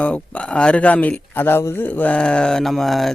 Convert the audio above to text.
அருகாமையில், அதாவது நம்ம